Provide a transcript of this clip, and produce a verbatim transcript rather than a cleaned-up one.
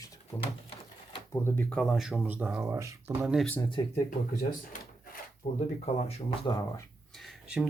Bunu. Burada bir kalanşomuz daha var. Bunların hepsine tek tek bakacağız. Burada bir kalanşomuz daha var. Şimdi